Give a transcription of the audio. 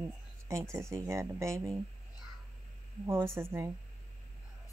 Aunt Tissy had the baby. What was his name?